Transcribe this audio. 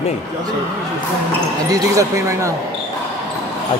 Me. And these niggas are playing right now. I